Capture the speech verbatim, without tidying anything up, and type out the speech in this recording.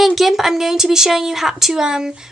In GIMP, I'm going to be showing you how to um,